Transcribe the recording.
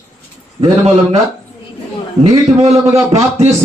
దేని మూలంగా? నీటి మూలముగా బాప్తీసం.